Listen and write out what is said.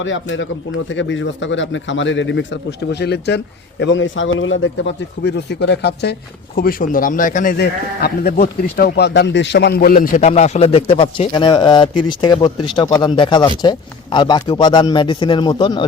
আপনি এরকম 15 থেকে 20 বস্তা করে আপনি খামারে রেডি মিক্সার পুষ্টি বসিয়ে নিচ্ছেন। এবং এই ছাগলগুলো দেখতে পাচ্ছি খুবই রুচি করে খাচ্ছে, খুবই সুন্দর। আমরা এখানে যে আপনাদের 32টা উপাদান দৃশ্যমান বললেন সেটা আমরা আসলে দেখতে পাচ্ছি। এখানে 30 থেকে 32টা উপাদান দেখা যাচ্ছে, আর বাকি উপাদান মেডিসিনের মতন।